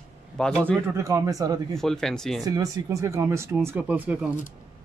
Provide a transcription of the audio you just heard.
बाजू में टोटल काम है सारा, देखिए फुल फैंसी है, सिल्वर सीक्वेंस का काम है, स्टोन्स का, पर्ल्स का काम है।